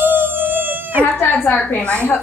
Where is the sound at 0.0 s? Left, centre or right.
Right.